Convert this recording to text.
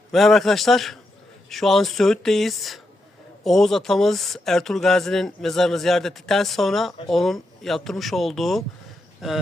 Merhaba arkadaşlar. Şu an Söğüt'teyiz. Oğuz atamız Ertuğrul Gazi'nin mezarını ziyaret ettikten sonra onun yaptırmış olduğu